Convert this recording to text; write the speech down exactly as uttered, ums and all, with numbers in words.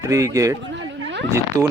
Entry gate जिथून.